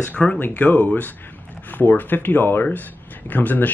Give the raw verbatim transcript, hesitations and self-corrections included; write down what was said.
This currently goes for fifty dollars. It comes in the